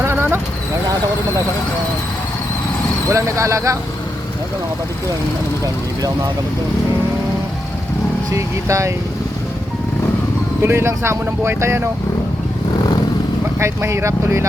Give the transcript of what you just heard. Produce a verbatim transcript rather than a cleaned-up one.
Ano, ano, ano? Naranasan ko rin magkasakit. Uh, Walang nag-aalaga? Ano, mga kapatid ko, yung ano, minsan, bibili ako mga gamot ko. Hmm. Sige, tay. Tuloy lang sa hamon ng buhay tayo, no? Ma- Kahit mahirap, tuloy lang.